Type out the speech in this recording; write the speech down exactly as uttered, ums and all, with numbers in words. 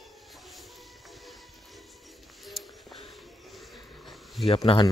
ये अपना।